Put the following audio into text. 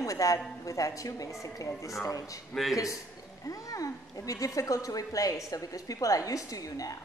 Without you, basically, at this stage. Maybe. Because it'd be difficult to replace, though, because people are used to you now.